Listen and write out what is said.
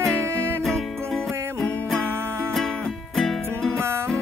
Nuku emua.